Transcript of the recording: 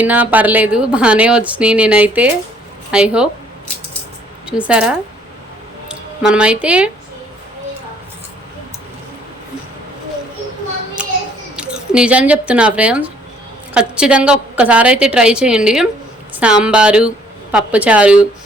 అయినా పర్లేదు, బాగానే వచ్చినాయి. నేనైతే I hope. చూసారా, మనమైతే నిజం చెప్తున్నా ఫ్రెండ్స్, ఖచ్చితంగా ఒక్కసారి అయితే ట్రై చేయండి. సాంబారు, పప్పుచారు.